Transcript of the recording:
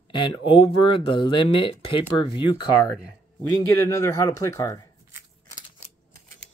And Over the Limit pay-per-view card. We didn't get another how to play card.